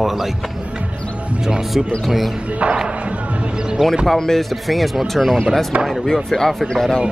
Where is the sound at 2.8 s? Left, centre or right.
Right.